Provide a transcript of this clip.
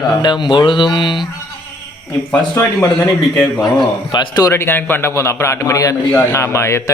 அண்டம் பொழுதும். ஃபர்ஸ்ட் வாட்டி மட்டும் தானே இப்படி கேட்கும். ஃபர்ஸ்ட் ஒரு வாட்டி கனெக்ட் பண்ணிட்டா போதும், அப்புறம் ஆட்டோமேட்டிக்காக. ஆமாம். எத்தனை.